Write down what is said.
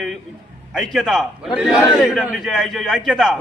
ఐక్యత, UWJ IJU ఐక్యత.